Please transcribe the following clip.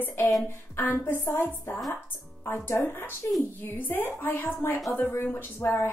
In, and besides that, I don't actually use it. I have my other room, which is where I